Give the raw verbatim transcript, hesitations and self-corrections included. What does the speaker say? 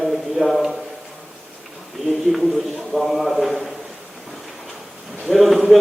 Ділянок, які будуть вам надані. Ми розробили.